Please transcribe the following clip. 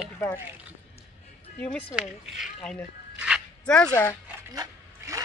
The back. You miss me? I know. Zaza.